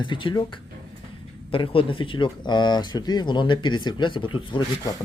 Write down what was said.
Фітільок, переход на фітільок, а сюди воно не піде циркуляція, бо тут зворотній клапан.